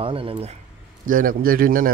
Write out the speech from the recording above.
Đó này anh em nha. Dây này cũng dây rin đó anh em.